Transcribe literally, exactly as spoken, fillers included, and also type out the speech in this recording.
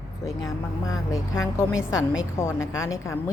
สวยงามมากๆเลยข้างก็ไม่สั่นไม่คลอนนะคะนี่ค่ะ